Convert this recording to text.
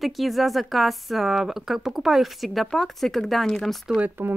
Такие за заказ. Покупаю их всегда по акции, когда они там стоят, по-моему,